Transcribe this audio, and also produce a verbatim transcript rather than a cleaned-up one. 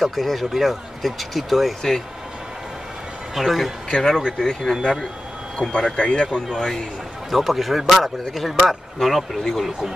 ¿Qué es eso? Mirá, este chiquito, eh. Sí. Ahora, qué, qué raro que te dejen andar con paracaídas cuando hay... No, porque eso es el mar, acuérdate que es el mar. No, no, pero digo, con